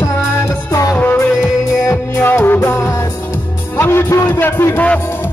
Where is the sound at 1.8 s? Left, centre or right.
Left.